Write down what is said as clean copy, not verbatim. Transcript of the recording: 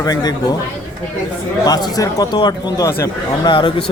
Bank দেখবো। বাসুসের কত watt পর্যন্ত আছে? আমরা আরও কিছু।